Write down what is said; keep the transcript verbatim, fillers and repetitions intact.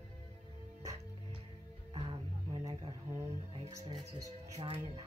But um, when I got home, I experienced this giant